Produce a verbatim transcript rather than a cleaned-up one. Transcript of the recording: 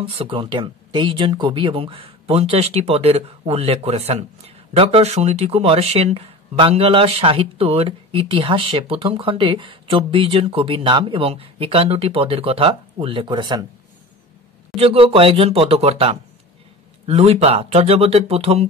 গ্রন্থে তেইশ জন কবি এবং পঞ্চাশটি পদের উল্লেখ করেছেন। ডক্টর সুনীতি কুমার সেন বাংলা সাহিত্যের ইতিহাসে প্রথম খণ্ডে চব্বিশ জন কবির নাম এবং একান্নটি পদের কথা উল্লেখ করেছেন। যোগ্য কয়েকজন পদকর্তা। লুইপা চর্যাপদের প্রথম।